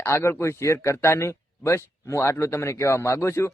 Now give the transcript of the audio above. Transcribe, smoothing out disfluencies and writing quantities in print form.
આગળ કોઈ શેર કરતા નહીં. બસ હું આટલું તમને કહેવા માંગુ છું.